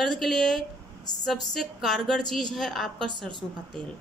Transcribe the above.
दर्द के लिए सबसे कारगर चीज़ है आपका सरसों का तेल।